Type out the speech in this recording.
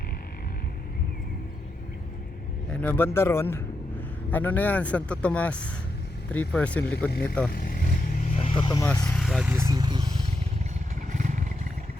Ano, banda ron, ano na yan, Santo Tomas. 3% likod nito. Santo Tomas, Baguio City.